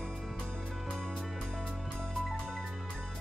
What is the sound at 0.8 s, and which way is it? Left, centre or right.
Music, centre.